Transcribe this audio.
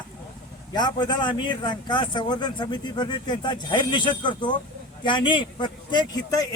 याबद्दल आम्ही रंकाळा संवर्धन समितीमध्ये त्यांचा जाहीर निषेध करतो. त्यांनी प्रत्येक हित.